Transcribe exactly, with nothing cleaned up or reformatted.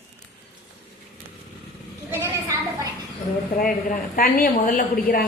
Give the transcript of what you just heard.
இப்பதான் நான் சாப்பிட போறேன். ஒரு ஒருத்தராக எடுக்கிறாங்க. தண்ணியை முதல்ல குடிக்கிறாங்க.